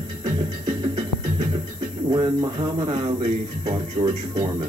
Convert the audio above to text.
When Muhammad Ali fought George Foreman,